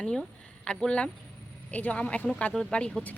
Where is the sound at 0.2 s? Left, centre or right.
Centre.